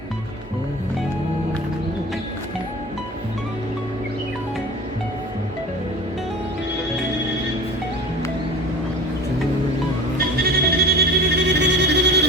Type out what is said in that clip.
(no speech)